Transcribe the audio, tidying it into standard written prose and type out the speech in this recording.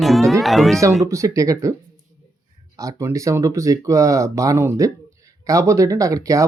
ఉంటుంది. 27 rupees ticket. ఆ 27 rupees ఎక్కువ బాగానే ఉంది. కాకపోతే ఏంటంటే అక్కడ క్యాబ్.